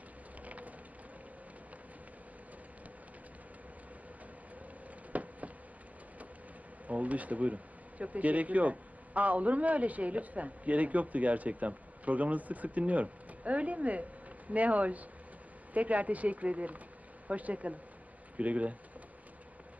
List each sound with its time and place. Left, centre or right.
0.4 s vehicle: right
5.1 s a sound: right
6.8 s speech: right